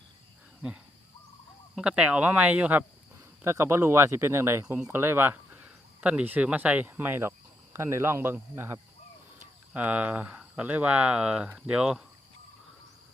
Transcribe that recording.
นี่ มันก็แตกออกมาใหม่อยู่ครับ แล้วก็บ่รู้ว่าสิเป็นจังไดผมก็เลยว่า ท่านที่ซื้อมาใส่ไม่ดอกท่านได้ลองเบิ่งนะครับ ก็เลยว่าเดี๋ยว